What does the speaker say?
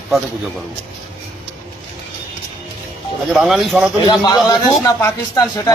কত পুজো করবো? আজকে বাঙালি সনাতনী হিন্দুরা দেখুক। বাংলাদেশ না পাকিস্তান সেটা।